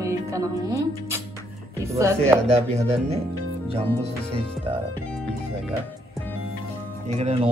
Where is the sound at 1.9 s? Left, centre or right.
Centre.